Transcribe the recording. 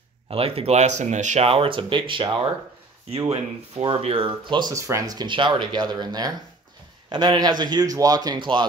I like the glass in the shower. It's a big shower. You and four of your closest friends can shower together in there. And then it has a huge walk-in closet.